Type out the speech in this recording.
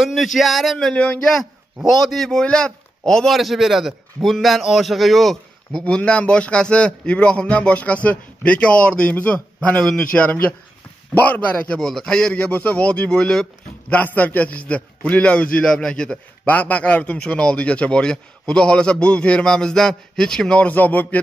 13,5 millionga vodiy bo'ylab olib borishib beradi. Bundan oshig'i yo'q. Bundan boshqasi, Ibrohimdan boshqasi bekor deymiz-u. Mana 13,5 ga bor baraka bo'ldi. Qayerga bo'lsa vodiy bo'ylab dastavkasi ichida. Pulinglar o'zinglar bilan ketadi. Baq-baqlar tumshug'ini oldigacha borgan. Xudo xolasa bu fermamizdan hech kim norizo bo'lib.